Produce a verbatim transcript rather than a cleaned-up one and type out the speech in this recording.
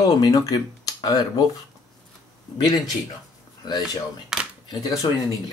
Xiaomi, ¿no? Que, a ver, vos, viene en chino, la de Xiaomi. En este caso viene en inglés.